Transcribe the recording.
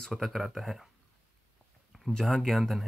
स्वतः कराता है। जहाँ ज्ञान धन है।